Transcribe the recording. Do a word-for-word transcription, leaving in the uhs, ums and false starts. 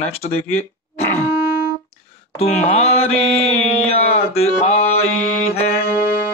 Next देखिए, तुम्हारी याद आई है।